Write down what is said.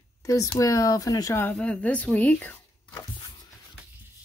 This will finish off this week.